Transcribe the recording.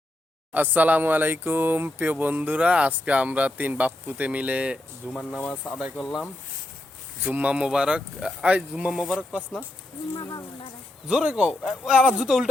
আসসালামু আলাইকুম প্রিয় বন্ধুরা, আজকে আমরা তিন বাপ্পুতে মিলে জুমার নামাজ আদায় করলাম। জুম্মা মোবারক। আই জুম্মা মোবারক কস না, জোরে কও। আবার জুতো উল্টা।